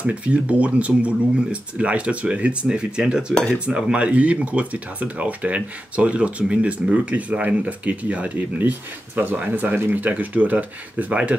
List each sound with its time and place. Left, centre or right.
0.0 s speech: right